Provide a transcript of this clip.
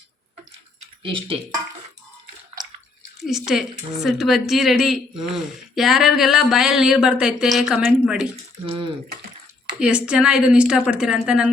ಇಷ್ಟೇ. ಇಷ್ಟೇ, ಸುಟ್ಟು ಬಜ್ಜಿ ರೆಡಿ. ಯಾರ್ಯಾರಿಗೆಲ್ಲ ಬಾಯಲ್ಲಿ ನೀರು ಬರ್ತೈತೆ ಕಮೆಂಟ್ ಮಾಡಿ. ಎಷ್ಟು ಜನ ಇದನ್ನ ಇಷ್ಟಪಡ್ತೀರಾ ಅಂತ. ನನ್ಗೆ.